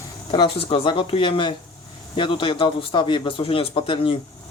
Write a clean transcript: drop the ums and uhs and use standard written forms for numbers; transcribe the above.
Teraz wszystko zagotujemy. Ja tutaj od razu wstawię bezpośrednio z patelni.